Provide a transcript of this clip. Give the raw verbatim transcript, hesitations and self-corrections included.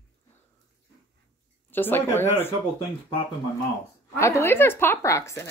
Just like I feel like I've had a Oreos. couple things pop in my mouth. I, I believe there's Pop Rocks in it.